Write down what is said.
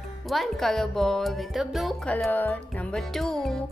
One color ball with a blue color. Number 2.